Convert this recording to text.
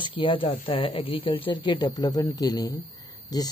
किया जाता है एग्रीकल्चर के डेवलपमेंट के लिए, जिस।